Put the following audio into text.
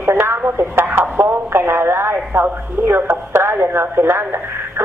Mencionábamos, está Japón, Canadá, Estados Unidos, Australia, Nueva Zelanda.